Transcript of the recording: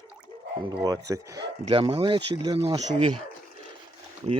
20. Для малечі, для нашої. І